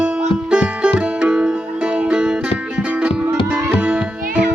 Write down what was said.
(no speech)